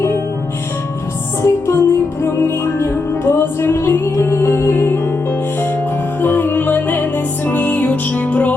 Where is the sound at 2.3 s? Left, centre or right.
Left.